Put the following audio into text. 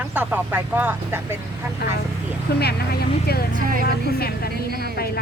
รั้งต่อๆไปก็จะเป็นท่านทนายสมเกียรติ คุณแหม่มนะคะยังไม่เจอนะคะเพราะว่าคุณแหม่มตอนนี้นะคะไป